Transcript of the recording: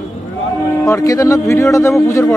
আর কেদারনাথ ভিডিওটা দেবো পুজোর পর।